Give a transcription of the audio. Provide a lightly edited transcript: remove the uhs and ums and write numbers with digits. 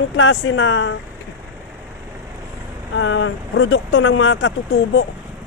Klase na produkto ng mga katutubo.